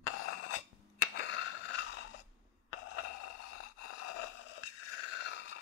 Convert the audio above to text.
(no speech)